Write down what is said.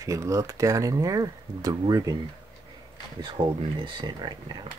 If you look down in there, the ribbon is holding this in right now.